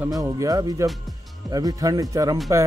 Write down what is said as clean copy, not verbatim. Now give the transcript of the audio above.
समय हो गया अभी, जब अभी ठंड चरम पे।